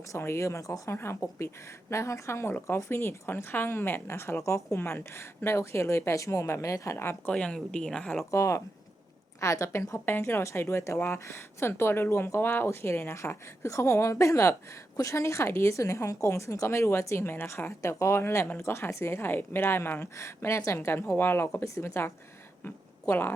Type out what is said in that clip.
2 layer มันก็ค่อนข้างปกปิดได้ค่อนข้างหมดแล้วก็finish ค่อนข้าง matte นะคะ แล้วก็คุมมันได้โอเคเลย 8 ชั่วโมงแบบไม่ได้touch up ก็ยังอยู่ดีนะคะ แล้วก็ อาจจะเป็นเพราะแป้งที่เราใช้ด้วย แต่ว่าส่วนตัวโดยรวมก็ว่าโอเคเลยนะคะ คือเขาบอกว่ามันเป็นแบบ cushion ที่ขายดีที่สุดในฮ่องกง ซึ่งก็ไม่รู้ว่าจริงไหมนะคะ แต่ก็นั่นแหละมันก็หาซื้อในไทยไม่ได้มั้ง ไม่แน่ใจเหมือนกันเพราะว่าเราก็ไปซื้อมาจาก กัวลา